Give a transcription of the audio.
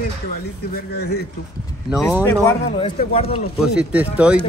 El que valiste verga eres tú. No, no. Guárdalo, guárdalo tú. Pues si te estoy